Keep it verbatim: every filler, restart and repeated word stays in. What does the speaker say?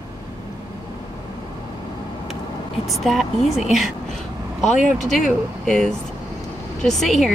It's that easy. All you have to do is just sit here.